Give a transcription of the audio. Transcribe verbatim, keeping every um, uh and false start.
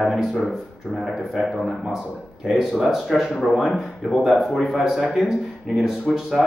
Have any sort of dramatic effect on that muscle. Okay, so that's stretch number one. You hold that forty-five seconds, and you're gonna switch sides.